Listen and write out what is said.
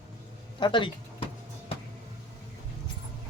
তাড়াতাড়ি।